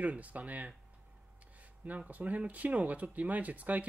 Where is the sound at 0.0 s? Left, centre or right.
Right.